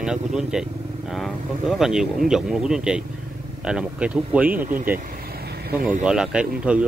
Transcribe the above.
Đó cô chú anh chị. Có rất là nhiều ứng dụng luôn cô chú anh chị. Đây là một cây thuốc quý cô chú anh chị. Có người gọi là cây ung thư.